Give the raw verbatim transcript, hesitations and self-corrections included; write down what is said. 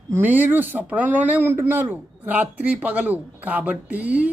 మీరు స్వప్నంలోనే ఉంటున్నారు రాత్రి పగలు. కాబట్టి.